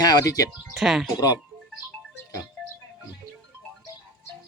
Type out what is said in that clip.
5วันที่7 ค่ะ 6รอบ ครับ